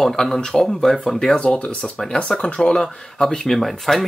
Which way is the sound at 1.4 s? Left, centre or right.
Left.